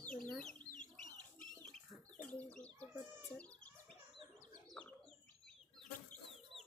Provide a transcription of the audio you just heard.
Ito na. Hindi ko.